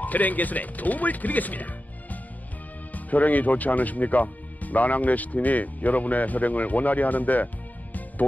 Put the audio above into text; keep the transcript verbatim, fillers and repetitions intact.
혈행 개선에 도움을 드리겠습니다. 혈행이 좋지 않으십니까? 라낭레시틴이 여러분의 혈행을 원활히 하는데.